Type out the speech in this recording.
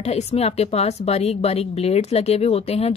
इसमें आपके पास बारीक बारीक ब्लेड्स लगे हुए होते हैं।